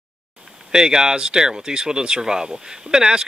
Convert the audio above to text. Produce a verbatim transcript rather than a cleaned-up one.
Hey guys, it's Darren with East Woodland Survival. I've been asking